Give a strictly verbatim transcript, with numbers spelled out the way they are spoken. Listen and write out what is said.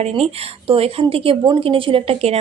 পারিনি। তো এখান থেকে বোন কিনেছিল একটা কেনা।